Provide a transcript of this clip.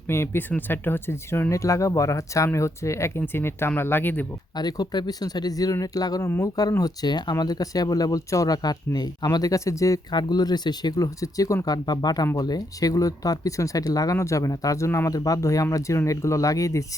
পিছন সাইডটা হচ্ছে জিরো নেট লাগাবো, আর হচ্ছে সামনে হচ্ছে 1 ইঞ্চি নেটটা আমরা লাগিয়ে দেবো। আর এই খোপটার পিছন সাইডে জিরো নেট লাগানোর মূল কারণ হচ্ছে আমাদের কাছে অ্যাভেলেবল চওড়া কাঠ নেই। আমাদের কাছে যে কাঠগুলো রয়েছে সেগুলো হচ্ছে চিকন কাঠ বা বাটাম বলে, সেগুলো তার পিছন সাইডে লাগানো যাবে না, তার জন্য আমাদের বাধ্য হয়ে আমরা জিরো নেটগুলো লাগিয়ে দিচ্ছি।